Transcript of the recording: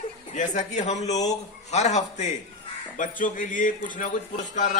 जैसा कि हम लोग हर हफ्ते बच्चों के लिए कुछ ना कुछ पुरस्कार।